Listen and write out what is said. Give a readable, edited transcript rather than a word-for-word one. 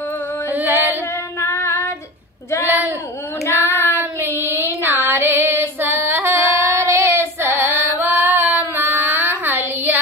ललना जमुना किनारे सहरे सवा महलिया।